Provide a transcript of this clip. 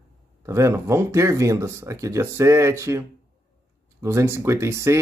Tá vendo? Vão ter vendas. Aqui é dia 7, 256.